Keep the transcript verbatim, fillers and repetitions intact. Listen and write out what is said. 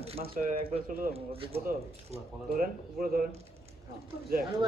মাছটা একবার চলে যাবো, ঢুকবো তো, ধরেন উপরে ধরেন। হ্যাঁ, যাক।